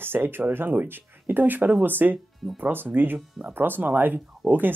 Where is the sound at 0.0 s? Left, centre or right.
Right.